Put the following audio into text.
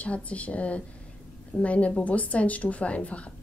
Hat sich meine Bewusstseinsstufe einfach